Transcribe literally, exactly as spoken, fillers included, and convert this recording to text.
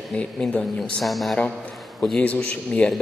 Mindannyiunk számára, hogy Jézus miért.